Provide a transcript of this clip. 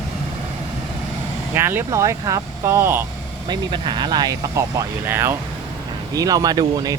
งานเรียบร้อยครับ ก็ไม่มีปัญหาอะไรประกอบบ่อยอยู่แล้ว นี้เรามาดูใน